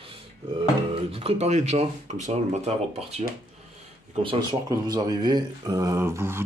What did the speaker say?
Vous préparez déjà, comme ça, le matin avant de partir. Et comme ça, le soir, quand vous arrivez, vous vous